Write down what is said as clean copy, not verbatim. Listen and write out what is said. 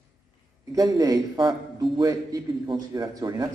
Galilei fa due tipi di considerazioni.